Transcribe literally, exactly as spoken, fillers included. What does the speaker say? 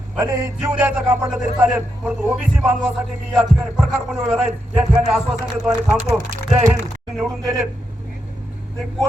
भले जीव द्यायचं काम पडलं तरी चालेल, परंतु ओबीसी बांधवासाठी मी या ठिकाणी प्रखरपणे उभे राहील, या ठिकाणी आश्वासन देतो आणि थांबतो. जय हिंद. निवडून दिलेत ते कोण?